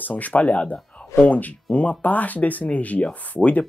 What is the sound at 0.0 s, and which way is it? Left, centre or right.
Speech, left.